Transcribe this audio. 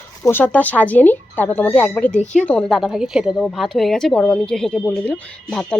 প্রসাদটা সাজিয়ে নিই, তারপর তোমাদের একবারে দেখিয়ে তোমাদের দাদাভাইকে খেতে দেবো। ভাত হয়ে গেছে, বড় মামিকে হেঁকে বলে দিলাম ভাতটা।